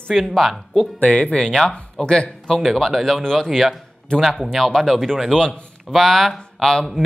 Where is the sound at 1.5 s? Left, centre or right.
Centre.